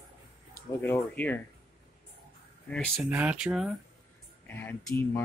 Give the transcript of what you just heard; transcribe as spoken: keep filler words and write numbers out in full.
Look at over here. There's Sinatra and Dean Martin.